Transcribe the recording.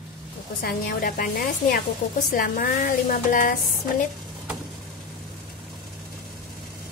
Kukusannya udah panas nih, aku kukus selama 15 menit.